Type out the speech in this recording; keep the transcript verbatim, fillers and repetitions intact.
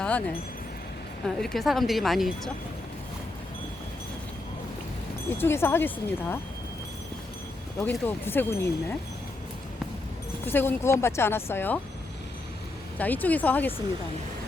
네. 어, 이렇게 사람들이 많이 있죠. 이쪽에서 하겠습니다. 여긴 또 구세군이 있네. 구세군 구원받지 않았어요. 자, 이쪽에서 하겠습니다. 네.